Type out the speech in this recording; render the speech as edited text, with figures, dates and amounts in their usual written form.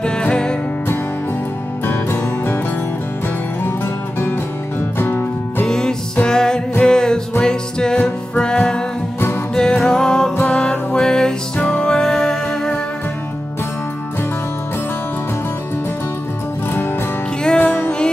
Day. He said his wasted friend did all but waste away. Give me.